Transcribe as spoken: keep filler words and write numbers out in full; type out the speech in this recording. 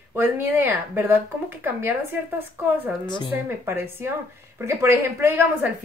O es mi idea, ¿verdad? Como que cambiaron ciertas cosas, no sé, Sí. me pareció. Porque, por ejemplo, digamos, al